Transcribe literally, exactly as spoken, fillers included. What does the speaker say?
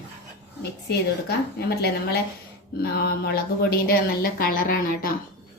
Mix ചെയ്ത് കൊടുക്കാം. ഞാൻ പറഞ്ഞില്ലേ, നമ്മളെ മുളക് പൊടീന്റെ നല്ല കളറാണ് കേട്ടോ.